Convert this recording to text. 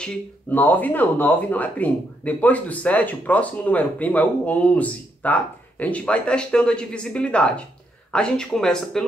9 não, 9 não é primo. Depois do 7, o próximo número primo é o 11, tá? A gente vai testando a divisibilidade. A gente começa pelo